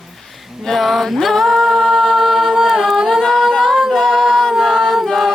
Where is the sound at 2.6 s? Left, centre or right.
Centre.